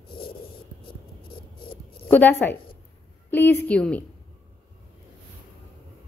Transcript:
Kudasai, please give me.